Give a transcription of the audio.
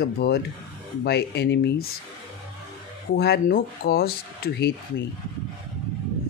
A bird by enemies who had no cause to hate me.